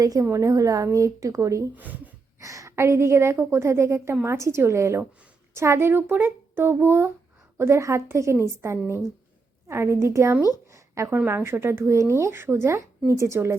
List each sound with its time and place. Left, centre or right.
0.0 s a woman's voice: right
1.7 s speech: right
2.4 s a woman's voice: right
7.6 s a woman's voice: right
10.7 s a sound: right
11.3 s a woman's voice: right